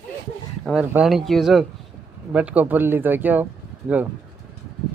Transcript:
અમારે ભાણી કયું જો બટકો ભરી લીધો, કયો જો.